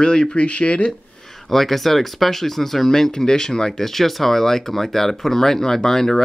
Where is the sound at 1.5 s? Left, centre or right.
Centre.